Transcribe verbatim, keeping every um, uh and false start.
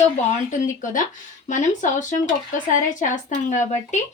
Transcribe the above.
బాగుంటుంది కదా. మనం సంవత్సరంకి ఒక్కసారే చేస్తాం కాబట్టి.